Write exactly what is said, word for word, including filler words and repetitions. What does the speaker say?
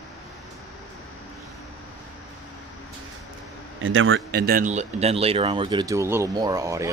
And then we're and then and then later on we're gonna do a little more audio.